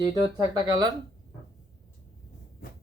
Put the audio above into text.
এটা হচ্ছে একটা কালার।